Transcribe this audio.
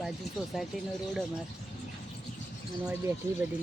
બાજુ સોસાયટીનો રોડ અમાર, અને બેઠી બધી.